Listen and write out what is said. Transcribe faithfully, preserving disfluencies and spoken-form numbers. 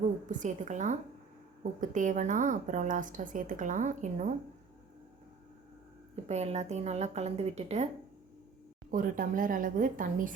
உப்பு சேர்த்துக்கலாம். உப்பு தேவைன்னா அப்புறம் லாஸ்ட்டாக சேர்த்துக்கலாம் இன்னும். இப்போ எல்லாத்தையும் நல்லா கலந்து விட்டுட்டு ஒரு டம்ளர் அளவு தண்ணி.